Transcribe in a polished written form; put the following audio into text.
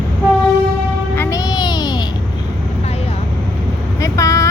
อันนี้ ไปเหรอ ไม่ไป